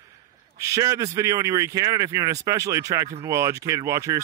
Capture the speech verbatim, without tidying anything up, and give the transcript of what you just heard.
Share this video anywhere you can, and if you're an especially attractive and well-educated watcher,